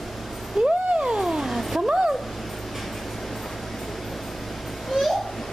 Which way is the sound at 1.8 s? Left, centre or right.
Right.